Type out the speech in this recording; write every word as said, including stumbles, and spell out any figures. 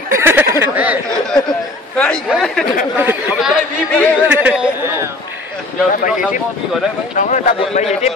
เฮ้ย เอาไปได้พี่พี่ เดี๋ยวพี่ลองทำพ่อพี่ก่อนได้ไหม น้องเออตาบุญไปยี่สิบ